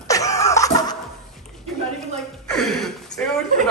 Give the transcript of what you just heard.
You're not even like... Dude,